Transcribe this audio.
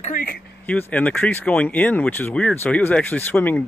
Creek. He was, and the creek's going in, which is weird. So he was actually swimming.